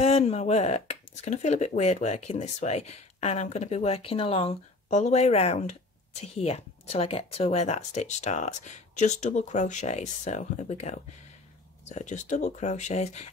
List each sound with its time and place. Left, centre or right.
0.0 s speech: left